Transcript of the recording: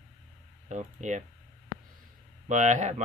So yeah. But I have